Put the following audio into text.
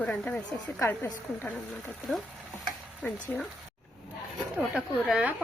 కూర అంతా వేసేసి కలిపేసుకుంటాను అనమాట. ఇప్పుడు మంచిగా తోటకూర.